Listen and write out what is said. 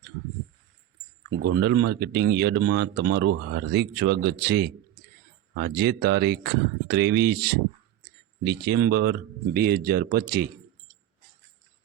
Gondal marketing યાર્ડમાં તમારું હાર્દિક સ્વાગત છે. આજે તારીખ 23 ડિસેમ્બર 2025.